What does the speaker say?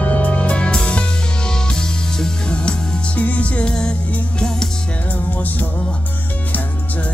这个季节应该牵我手，看着。